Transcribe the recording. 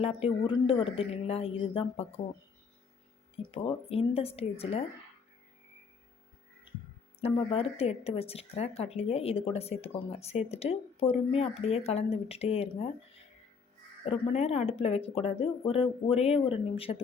அப்படியே உருண்டு வருது இல்லைங்களா, இதுதான் பக்குவம். இப்போது இந்த ஸ்டேஜில் நம்ம வறுத்து எடுத்து வச்சுருக்கிற கடலையை இது கூட சேர்த்துக்கோங்க. சேர்த்துட்டு பொறுமையாக அப்படியே கலந்து விட்டுட்டே இருங்க. ரொம்ப நேரம் அடுப்பில் வைக்கக்கூடாது. ஒரே ஒரு நிமிஷத்துக்கு.